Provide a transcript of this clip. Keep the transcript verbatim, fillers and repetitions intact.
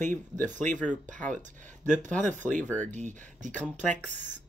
The flavor palette, the palette flavor, the the complex.